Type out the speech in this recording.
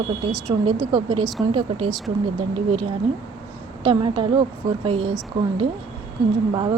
ఒక టేస్ట్ ఉండిద్ది, కొబ్బరి వేసుకుంటే ఒక టేస్ట్ ఉండిద్దండి బిర్యానీ. టమాటాలు ఒక 4-5 వేసుకోండి, కొంచెం బాగా.